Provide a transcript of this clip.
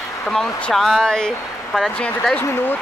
Tomar um chai, paradinha de 10 minutos.